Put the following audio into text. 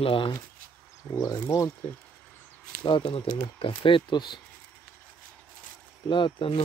La uva de monte, plátano, tenemos cafetos, plátano.